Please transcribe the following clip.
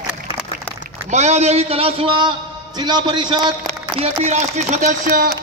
मायादेवी कलासुआ, जिला परिषद बीएपी राष्ट्रीय सदस्य।